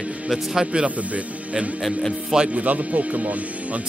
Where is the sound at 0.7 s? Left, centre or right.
Right.